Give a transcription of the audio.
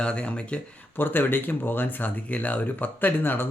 അമ്മയ്ക്ക് പുറത്തെവിടേക്കും പോകാൻ സാധിക്കില്ല. ഒരു 10 അടി നടന്ന്.